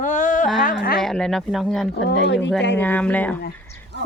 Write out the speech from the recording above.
แล้วแหละเนาะพี่น้อง เฮือนเพิ่นได้อยู่เฮือนงามแล้ว